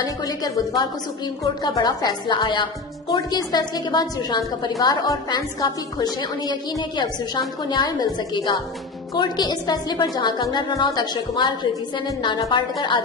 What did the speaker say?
को लेकर बुधवार को सुप्रीम कोर्ट का बड़ा फैसला आया। कोर्ट के इस फैसले के बाद सुशांत का परिवार और फैंस काफी खुश हैं। उन्हें यकीन है कि अब सुशांत को न्याय मिल सकेगा। कोर्ट के इस फैसले पर जहां कंगना रनौत, अक्षय कुमार, कृति सेनन, नाना पाटेकर आदि।